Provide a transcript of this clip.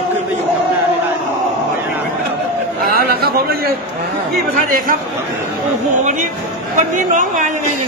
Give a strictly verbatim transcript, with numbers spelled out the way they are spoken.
ขึ้นไปอยู่แถวหน้าให้ได้ครับในอนาคตครับ เอาละครับผมแล้วยังพี่ประธานเอกครับโอ้โหวันนี้วันนี้น้องมายังไงเนี่ย